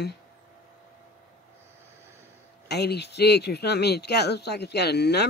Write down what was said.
86 or something. It's got, looks like it's got a number.